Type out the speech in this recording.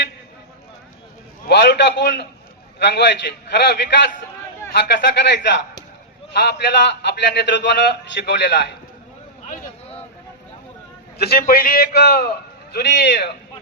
वाळू टाकून रंगवायचे. खरा विकास हा कसा करायचा हा आपल्याला आपल्या नेतृत्वानं शिकवलेला आहे. जशी पहिली एक जुनी.